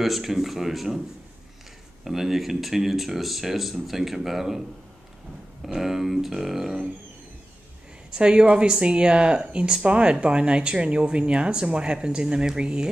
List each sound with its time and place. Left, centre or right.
0.0 s speech: centre
2.0 s speech: centre
5.7 s speech: centre
8.1 s speech: centre